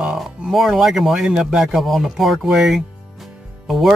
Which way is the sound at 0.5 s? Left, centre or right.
Centre.